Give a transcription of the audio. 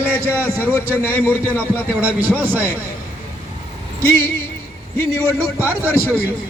न्यायालयाच्या सर्वोच्च न्यायमूर्तींना आपला तेवढा विश्वास आहे की ही निवडणूक पारदर्शी होईल.